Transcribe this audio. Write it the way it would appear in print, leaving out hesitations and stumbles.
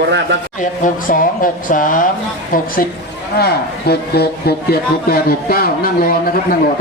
ราชรัก 1 6 2 6 3 6 4 5 6 6 6 7 6 8 6 9นั่งรอนะครับนั่งรอ.